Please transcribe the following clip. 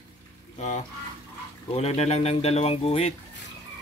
Kulang na lang ng dalawang guhit.